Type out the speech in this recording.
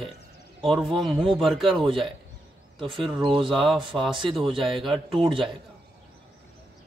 और वो मुंह भरकर हो जाए तो फिर रोज़ा फासिद हो जाएगा, टूट जाएगा।